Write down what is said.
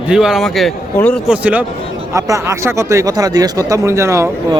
Viewer আমাকে অনুরোধ করছিল আপনার আশা কত, এই কথাটা জিজ্ঞেস করতাম, উনি যেন।